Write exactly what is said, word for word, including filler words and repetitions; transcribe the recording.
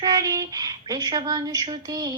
বৃষভানুসুতে।